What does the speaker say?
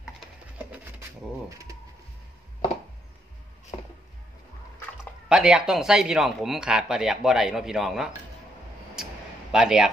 โอ้ ปลาแดกต้องใส่พี่น้อง ผมขาดปลาแดกบ่ได้เนาะพี่น้องเนาะ ปลาแดก